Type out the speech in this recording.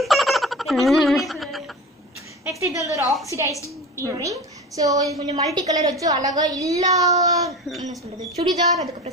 Next இது வந்து ஒரு oxidised earring. So இது கொஞ்சம் மல்டி கலர் வச்சு அழகாக எல்லா என்ன சொல்கிறது சுடிதார், அதுக்கப்புறம்.